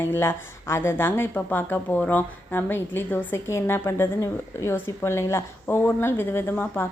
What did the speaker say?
இல்லைங்களா? அதை தாங்க இப்போ பார்க்க போகிறோம். நம்ம இட்லி தோசைக்கு என்ன பண்ணுறதுன்னு யோசிப்போம் இல்லைங்களா? ஒவ்வொரு நாள் விதவிதமாக.